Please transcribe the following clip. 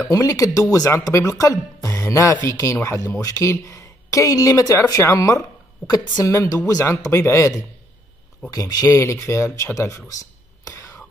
وملي كدوز عند طبيب القلب هنا في كاين واحد المشكل، كاين اللي ما تعرفش يعمر وكتسمى مدوز عند طبيب عادي وكيمشي لك فيها شحال تاع الفلوس.